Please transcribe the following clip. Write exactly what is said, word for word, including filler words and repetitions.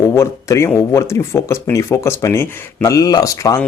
ஒவ்வொருத்தரையும் ஒவ்வொருத்தரையும் ஃபோக்கஸ் பண்ணி ஃபோக்கஸ் பண்ணி நல்லா ஸ்ட்ராங்.